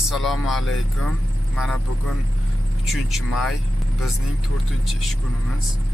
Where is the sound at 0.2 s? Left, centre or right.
Centre.